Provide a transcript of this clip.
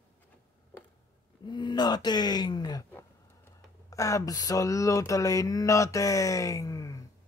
Nothing! Absolutely nothing!